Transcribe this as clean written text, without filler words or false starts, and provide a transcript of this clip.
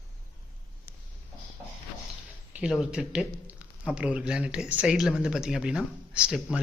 கீழே ஒரு திட்டு, அப்புறம் ஒரு கிரானைட்டு, சைடில் வந்து பார்த்திங்க அப்படின்னா ஸ்டெப் மாதிரி.